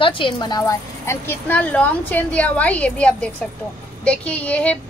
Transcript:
का चेन बना हुआ है एंड कितना लॉन्ग चेन दिया हुआ है ये भी आप देख सकते हो। देखिए ये है।